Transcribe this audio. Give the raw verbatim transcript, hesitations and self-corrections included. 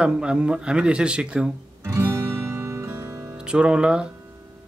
हामीले यसरी सिक्थ्यौँ, चोरौँला।